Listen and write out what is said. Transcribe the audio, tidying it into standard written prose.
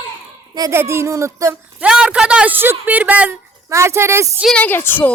Ne dediğini unuttum. Ve arkada şık bir ben Mercedes yine geçiyor.